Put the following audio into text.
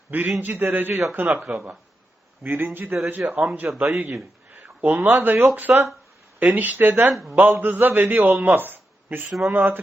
Birinci derece yakın akraba. Birinci derece amca, dayı gibi. Onlar da yoksa enişteden baldıza veli olmaz. Müslümanlar artık